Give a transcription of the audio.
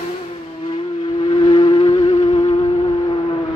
(no speech)